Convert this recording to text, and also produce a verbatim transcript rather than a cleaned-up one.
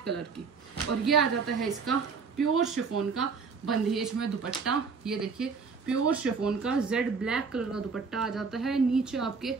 Colour की। और ये आ जाता है इसका प्योर शिफॉन का बंधेज में दुपट्टा। ये देखिए प्योर शिफॉन का Z black colour का दुपट्टा आ जाता है। नीचे आपके।